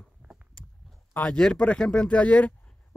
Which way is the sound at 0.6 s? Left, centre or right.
Centre.